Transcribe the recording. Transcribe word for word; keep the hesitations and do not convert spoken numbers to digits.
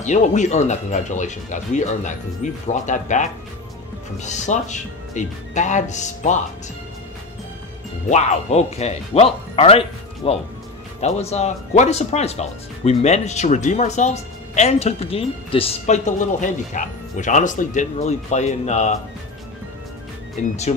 You know what? We earned that congratulations, guys. We earned that because we brought that back from such a bad spot. Wow. Okay. Well, all right. Well, that was uh, quite a surprise, fellas. We managed to redeem ourselves and took the game despite the little handicap, which honestly didn't really play in, uh, in too